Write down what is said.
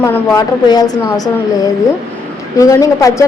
మనం వాటర్ పోయాల్సిన అవసరం లేదు. ఇదిగోండి, ఇంకా పచ్చడి.